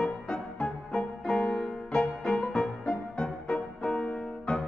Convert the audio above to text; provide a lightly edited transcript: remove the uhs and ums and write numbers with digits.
(no speech)